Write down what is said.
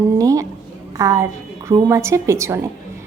আর groom আছে পেছনে।